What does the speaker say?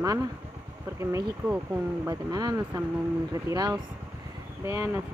Porque México con Guatemala no estamos muy retirados. Vean las.